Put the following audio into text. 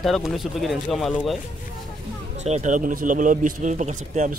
18-19 रुपये की रेंज का माल होगा ये। सर 18-19 लगभग 20 रुपये भी पकड़ सकते हैं आप।